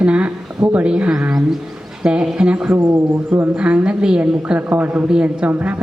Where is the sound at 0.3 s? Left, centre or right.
Right.